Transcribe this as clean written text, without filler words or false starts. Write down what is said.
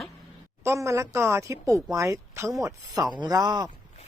ต้นมะละกอที่ปลูกไว้ทั้งหมด2รอบ